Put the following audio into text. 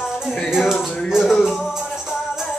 There he goes, there he goes.